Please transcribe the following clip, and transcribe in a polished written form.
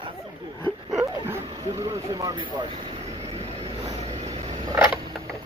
See if we go to the same RV park.